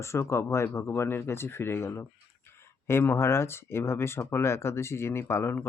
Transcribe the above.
অশোক অভয় ভগবানের কাছে ফিরে গেল। হে মহারাজ, এভাবে সফলা একাদশী যিনি পালন।